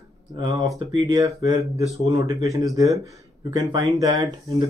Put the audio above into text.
Of the PDF where this whole notification is there. You can find that in the